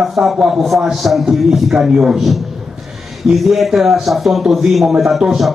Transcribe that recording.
Αυτά που αποφάσισαν τηρήθηκαν ή όχι. Ιδιαίτερα σε αυτόν το Δήμο με τα τόσα